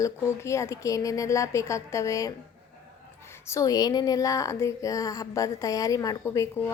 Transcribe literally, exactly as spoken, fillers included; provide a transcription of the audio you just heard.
ಹೊಲಕ್ಕೆ ಹೋಗಿ ಅದಕ್ಕೆ ಏನೇನೆಲ್ಲ ಬೇಕಾಗ್ತವೆ, ಸೊ ಏನೇನೆಲ್ಲ ಅದಕ್ಕೆ ಹಬ್ಬದ ತಯಾರಿ ಮಾಡ್ಕೋಬೇಕು.